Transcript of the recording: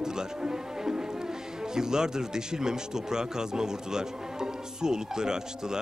Yıllardır deşilmemiş toprağa kazma vurdular. Su olukları açtılar.